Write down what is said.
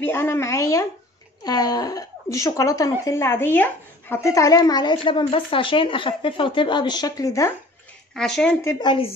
أنا معايا دي شوكولاتة نوتيلا عادية، حطيت عليها معلقه لبن بس عشان اخففها وتبقى بالشكل ده عشان تبقى لذيذة.